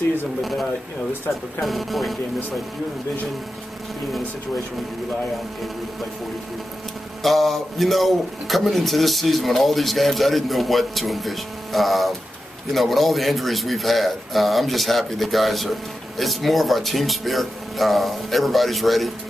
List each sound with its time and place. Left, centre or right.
0.4 s a man's voice: centre
7.2 s a man's voice: centre